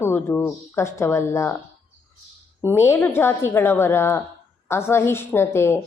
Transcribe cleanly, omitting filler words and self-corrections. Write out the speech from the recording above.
ಕಷ್ಟವಲ್ಲ. ಮೇಲುಜಾತಿಗಳವರ ಅಸಹಿಷ್ಣುತೆ.